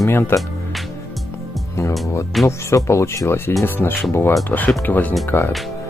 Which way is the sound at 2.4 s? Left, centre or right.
Left.